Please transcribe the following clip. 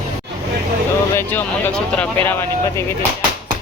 તો હવે જો મંગલસૂત્ર પહેરાવાની બધી વિધિ ચાલુ.